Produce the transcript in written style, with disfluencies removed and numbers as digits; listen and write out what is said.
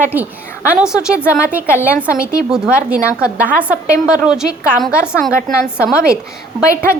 साठी अनुसूचित जमाती कल्याण समिती बुधवार दिनांक 10 सप्टेंबर रोजी कामगार संघटनांसमवेत बैठक.